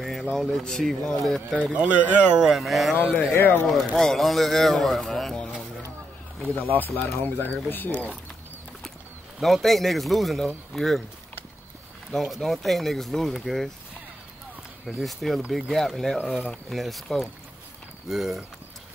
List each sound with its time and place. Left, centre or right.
0.0 s speech: centre
1.6 s speech: centre
3.3 s speech: left
3.8 s speech: centre
5.3 s music: centre
6.4 s speech: left
9.4 s speech: centre
12.1 s speech: centre
15.0 s speech: centre